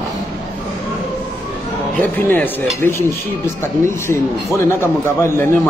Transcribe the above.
Happiness, relationship, stagnation, go lena ka moka ba lene.